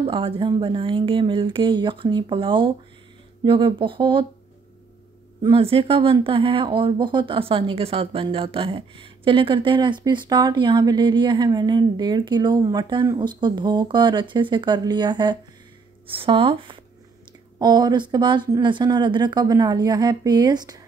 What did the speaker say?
आज हम बनाएंगे मिलके यखनी पुलाव, जो कि बहुत मज़े का बनता है और बहुत आसानी के साथ बन जाता है। चलिए करते हैं रेसिपी स्टार्ट। यहाँ पे ले लिया है मैंने 1.5 किलो मटन, उसको धोकर अच्छे से कर लिया है साफ़ और उसके बाद लहसुन और अदरक का बना लिया है पेस्ट।